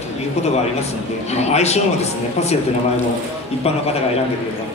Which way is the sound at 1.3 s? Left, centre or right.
Centre.